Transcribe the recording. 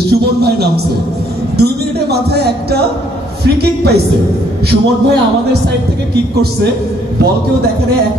সুমন ভাই নামছে, 2 মিনিটের মাথায় একটা ফ্রি কিক পাইছে। সুমন ভাই আমাদের সাইড থেকে কিক করছে, বল কেউ দেখে নাই, এক।